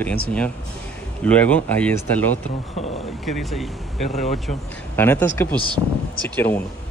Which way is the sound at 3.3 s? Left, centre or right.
Centre.